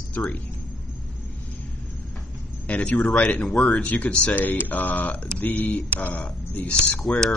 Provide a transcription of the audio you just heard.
3. And if you were to write it in words, you could say the square